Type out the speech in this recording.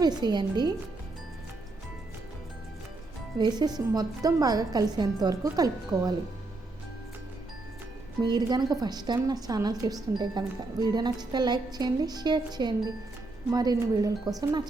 వేసేయండి. వేసేసి మొత్తం బాగా కలిసేంత వరకు కలుపుకోవాలి. మీరు కనుక ఫస్ట్ టైం నా ఛానల్ చూస్తుంటే కనుక వీడియో నచ్చితే లైక్ చేయండి, షేర్ చేయండి. మరిన్ని వీడియోల కోసం నా